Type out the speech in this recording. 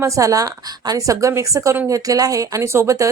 मसाला आणि सगळं मिक्स करून घेतलेलं आहे आणि सोबतच.